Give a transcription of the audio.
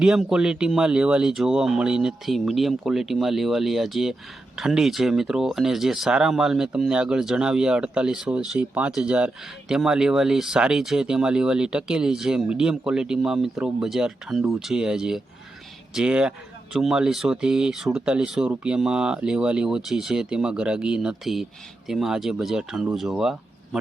Medium ક્વોલિટીમાં લેવાલી જોવા મળી નથી. મીડિયમ ક્વોલિટીમાં લેવાલી આજે ઠંડી છે મિત્રો. અને જે સારા માલ મેં તમને આગળ જણાવ્યા 4800થી 5000, તેમાં લેવાલી સારી છે, તેમાં લેવાલી ટકેલી છે. મીડિયમ ક્વોલિટીમાં મિત્રો બજાર ઠંડુ છે આજે. જે 4400થી 4700 રૂપિયામાં લેવાલી ઓછી છે, તેમાં ગરાગી નથી, તેમાં આજે બજાર ઠંડુ જોવા.